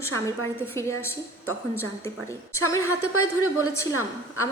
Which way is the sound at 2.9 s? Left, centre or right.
Left.